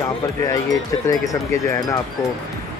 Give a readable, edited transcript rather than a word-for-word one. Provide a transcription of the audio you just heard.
यहाँ पर जो है ये चित्रे किस्म के जो है ना आपको।